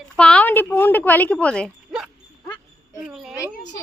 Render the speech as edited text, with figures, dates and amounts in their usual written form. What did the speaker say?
பாவண்டி பூண்டுக்கு வலிக்க போகுது.